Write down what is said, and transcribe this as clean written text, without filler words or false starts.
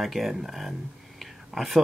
Again, and I felt